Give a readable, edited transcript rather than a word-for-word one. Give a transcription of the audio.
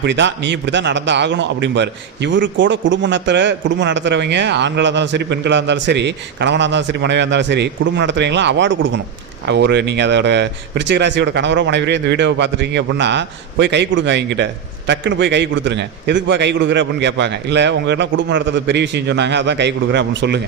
இப்படி தான், நீ இப்படி தான் நடந்தா ஆகணும் அப்படிம்பார். இவரு கூட குடும்பம் நடத்துகிறவங்க ஆண்களாக இருந்தாலும் சரி, பெண்களாக இருந்தாலும் சரி, கணவனாக இருந்தாலும் சரி, மனைவியாக இருந்தாலும் சரி, குடும்பம் நடத்துகிறவங்களாம் அவார்டு கொடுக்கணும். ஒரு நீங்கள் அதோட விருச்சிக ராசியோட கணவரோ மனைவியோ இந்த வீடியோவை பார்த்துட்டீங்க அப்படின்னா போய் கை கொடுங்க அவங்ககிட்ட. டக்குன்னு போய் கை கொடுத்துருங்க. எதுக்குப்பா கை கொடுக்குற அப்படின்னு கேட்பாங்க. இல்லை உங்ககிட்ட குடும்பம் நடத்துறது பெரிய விஷயம் சொன்னாங்க, அதான் கை கொடுக்குறேன் அப்படின்னு சொல்லுங்கள்.